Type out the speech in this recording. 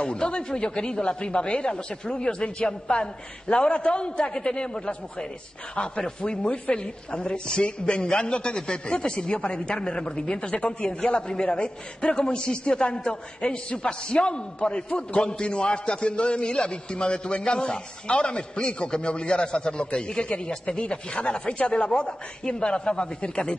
Todo influyó, querido, la primavera, los efluvios del champán, la hora tonta que tenemos las mujeres. Ah, pero fui muy feliz, Andrés. Sí, vengándote de Pepe. Pepe sirvió para evitarme remordimientos de conciencia la primera vez, pero como insistió tanto en su pasión por el fútbol. Continuaste haciendo de mí la víctima de tu venganza. Ay, sí. Ahora me explico que me obligaras a hacer lo que hice. ¿Y qué querías? Pedida, fijada la fecha de la boda y embarazada de cerca de